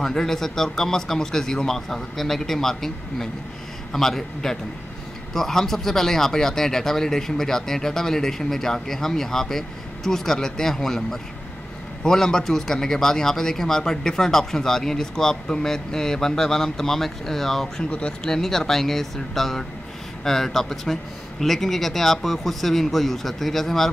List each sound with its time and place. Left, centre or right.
0.0 s speech: centre
17.9 s speech: left
18.3 s speech: centre